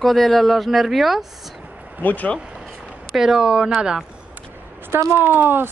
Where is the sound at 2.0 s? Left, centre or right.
Left.